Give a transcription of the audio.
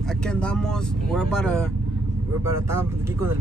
Aquí andamos. We're about to, estamos aquí con el.